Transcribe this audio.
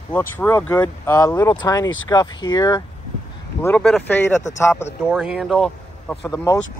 Looks real good. A little tiny scuff here, a little bit of fade at the top of the door handle, but for the most